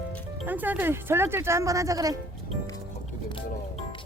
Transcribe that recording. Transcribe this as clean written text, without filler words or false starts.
삼촌한테 전력 질주 한번 하자 그래. 걷기도 힘들어.